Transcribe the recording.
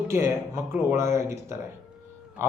ಮಕ್ಕಳು ಒಳಗಾಗಿರ್ತಾರೆ.